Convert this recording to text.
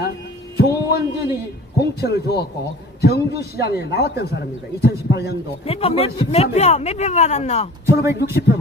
조원진이 공천을 주었고 경주시장에 나왔던 사람입니다. 2018년도 몇 표 받았노? 1560표.